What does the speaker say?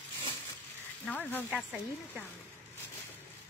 Nói hơn ca sĩ nữa trời.